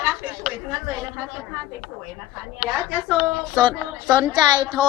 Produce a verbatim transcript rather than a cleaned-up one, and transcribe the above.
สวยๆทั้งนั้นเลยนะคะเสื้อผ้าสวยๆนะคะเนี่ย เดี๋ยวจะส่ง สนสนใจโทร